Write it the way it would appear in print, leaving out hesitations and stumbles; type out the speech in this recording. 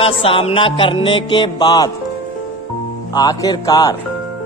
का सामना करने के बाद आखिरकार।